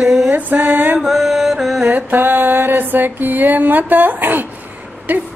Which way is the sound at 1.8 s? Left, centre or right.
Right.